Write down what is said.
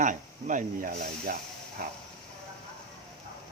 ายๆไม่มีอะไรยากครับ